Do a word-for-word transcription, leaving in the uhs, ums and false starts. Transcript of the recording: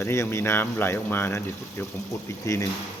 ตอนนี้ยังมีน้ำไหลออกมานะเดี๋ยวเดี๋ยวผมอุดอีกทีหนึ่ง